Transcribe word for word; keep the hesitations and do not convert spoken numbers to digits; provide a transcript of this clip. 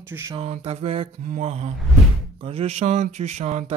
Tu chantes avec moi. Quand je chante, tu chantes.